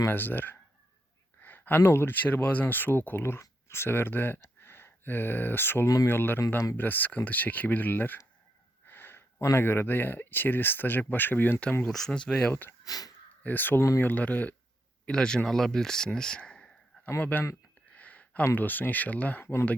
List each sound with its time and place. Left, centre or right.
0.1 s speech: left
1.4 s a sound: left
1.8 s speech: left
8.9 s gasp: left
9.5 s speech: left
11.9 s speech: centre
12.4 s speech: left
12.8 s a sound: left
13.4 s speech: left
15.0 s speech: centre
17.2 s speech: left
17.9 s a sound: left
18.5 s speech: left